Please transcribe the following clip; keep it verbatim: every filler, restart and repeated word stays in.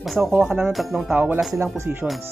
Basta kukuha ka lang ng tatlong tao, wala silang positions.